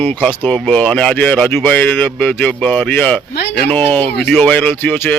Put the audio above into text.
ખાસ તો અને આજે રાજુભાઈ જે રિયા એનો વિડીયો વાયરલ થયો છે.